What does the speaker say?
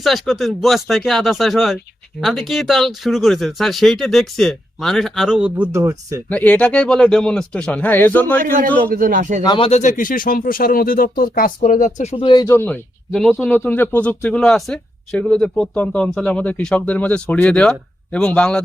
চাষ করতে বস্তায় কি আদা চাষ হয়? আপনি কি তাল শুরু করেছেন স্যার? সেইটা দেখছে মানুষ আরো উদ্বুদ্ধ হচ্ছে। না, এটাকেই বলে ডেমনস্ট্রেশন। হ্যাঁ, এজন্যই কিন্তু লোকজন আসে আমাদের যে কৃষি সম্প্রসারণ অধিদপ্তর কাজ করে যাচ্ছে শুধু এই জন্যই যে নতুন নতুন যে প্রযুক্তিগুলো আছে সেগুলো যে প্রত্যন্ত অঞ্চলে আমাদের কৃষকদের মাঝে ছড়িয়ে দেওয়া এবং বাংলাদেশ।